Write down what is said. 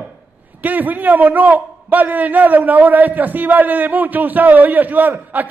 Que definíamos no vale de nada una hora extra, sí vale de mucho un sábado ir a ayudar a.